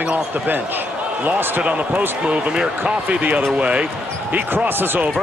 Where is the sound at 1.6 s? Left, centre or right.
Right.